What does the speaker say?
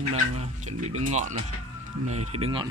Đang chuẩn bị đứng ngọn rồi. Này thì đứng ngọn.